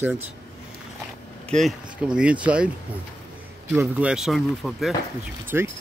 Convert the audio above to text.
Sense. Okay, let's go on the inside. Do have a glass sunroof up there, as you can see.